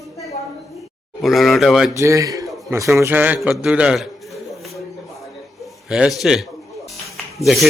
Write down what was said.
8:45 বাজছে। মাসামশাই কদ্দূর আর হয়ে আসছে? দেখে।